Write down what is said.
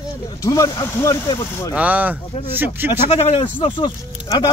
두 마리, 두 마리 빼봐, 두 마리. 아, 10, 아, 잠깐, 잠깐, 잠깐, 스톱, 스톱. 아, 나.